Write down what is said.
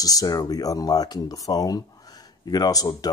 Necessarily unlocking the phone. You could also